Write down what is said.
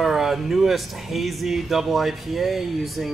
Our newest hazy double IPA using